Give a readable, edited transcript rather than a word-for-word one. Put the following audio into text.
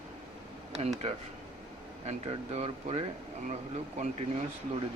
Enter. Enter দেওয়ার পরে আমরা হলো কন্টিনিউয়াস লোডে।